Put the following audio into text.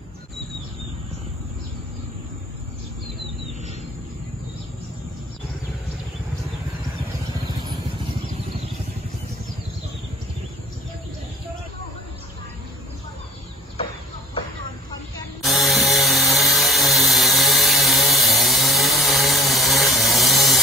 (no speech)